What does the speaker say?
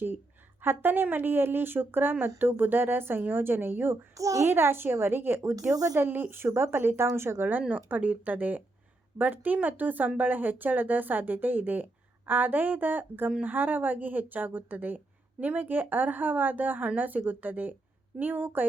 10ನೇ ಮನೆಯಲ್ಲಿ ಶುಕ್ರ ಮತ್ತು ಬುಧರ ಸಂಯೋಜನೆಯು ಈ ರಾಶಿಯವರಿಗೆ ಉದ್ಯೋಗದಲ್ಲಿ ಶುಭ ಫಲಿತಾಂಶಗಳನ್ನು ಪಡೆಯುತ್ತದೆ. ಬಡ್ತಿ ಮತ್ತು ಸಂಬಳ ಹೆಚ್ಚಳದ ಸಾಧ್ಯತೆ ಇದೆ. ಆದಾಯದ ಗಮನಾರ್ಹವಾಗಿ ಹೆಚ್ಚಾಗುತ್ತದೆ. ನಿಮಗೆ ಅರ್ಹವಾದ ಹಣ ಸಿಗುತ್ತದೆ. ನೀವು.